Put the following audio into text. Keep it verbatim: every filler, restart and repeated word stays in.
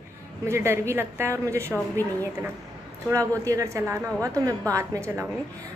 मुझे डर भी लगता है और मुझे शौक़ भी नहीं है इतना। थोड़ा बहुत ही अगर चलाना होगा तो मैं बाद में चलाऊँगी।